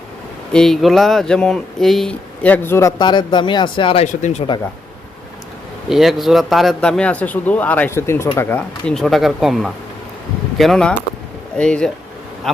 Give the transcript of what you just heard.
এইগুলা যেমন এই এক জোড়া তারের দামই আছে 250-300 টাকা। এই এক জোড়া তারের দামই আছে শুধু 250-300 টাকা, 300 টাকার কম না। কেননা এই যে।